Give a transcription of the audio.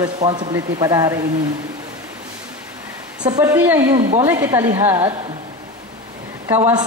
Responsibility pada hari ini. Seperti yang boleh kita lihat, kawasan.